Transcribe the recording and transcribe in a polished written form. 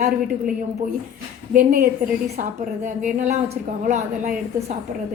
வீட்டுக்குள்ளேயும் போய் வெண்ணெயை திருடி சாப்பிட்றது, அங்கே என்னெல்லாம் வச்சுருக்காங்களோ அதெல்லாம் எடுத்து சாப்பிட்றது.